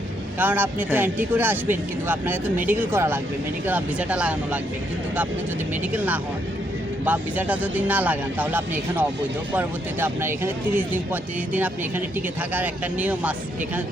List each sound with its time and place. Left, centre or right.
0.3 s speech: centre
7.0 s speech: centre